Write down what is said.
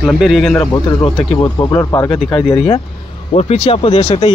लंबे एरिया के अंदर बहुत रोहतक की बहुत पॉपुलर पार्क दिखाई दे रही है। और पीछे आपको देख सकते हैं।